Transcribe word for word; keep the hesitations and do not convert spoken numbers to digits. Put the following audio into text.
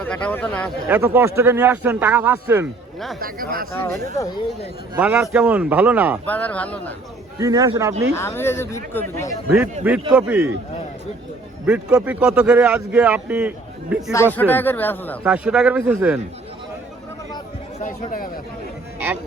কাটা মতো না আছে। এত কষ্ট করে নিয়ে আসছেন, টাকা পাচ্ছেন? না, বাজার কেমন? ভালো না? বাজার ভালো না। কি নিয়ে আসছেন আপনি? আমি এই যে bit copy. Bit bit copy. Bit copy কত করে আজকে আপনি বিক্রি করছেন? চারশো টাকা করে বেচলাম। চারশো টাকার বেচেছেন? চারশো টাকা বেচলাম।